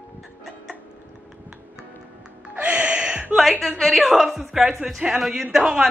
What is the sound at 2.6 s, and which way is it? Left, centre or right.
Music, right.